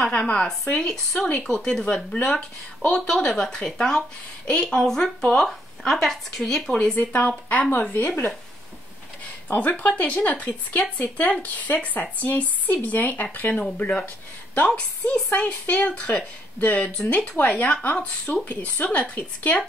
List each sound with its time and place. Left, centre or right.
0.0 s speech: centre
7.0 s speech: left
9.5 s speech: left
14.7 s speech: centre